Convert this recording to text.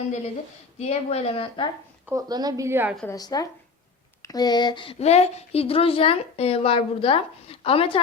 Rendeledi diye bu elementler kodlanabiliyor arkadaşlar. Ve hidrojen var burada. Ametal.